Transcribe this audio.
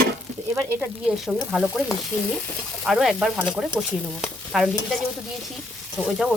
তো এবার এটা দিয়ে এর সঙ্গে ভালো করে মিশিয়ে নিয়ে আরও একবার ভালো করে কষিয়ে নেবো, কারণ ডিমটা যেহেতু দিয়েছি তো ওইটাও।